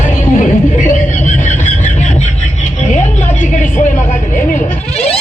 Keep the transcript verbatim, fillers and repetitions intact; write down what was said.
ಏನ್ ನಾಚಿಕೆಡಿ ಸೋಳೆ ಮಗ ನೀನು?